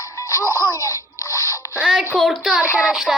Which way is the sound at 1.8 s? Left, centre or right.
Centre.